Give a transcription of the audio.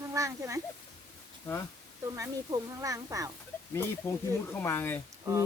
ข้างล่างใช่ไหม ฮะ ตรงนั้นมีพงข้างล่างเปล่า มีพงที่มุดเข้ามาไง อ๋อ